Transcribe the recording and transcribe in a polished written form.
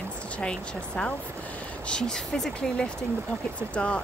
To change herself. She's physically lifting the pockets of dark.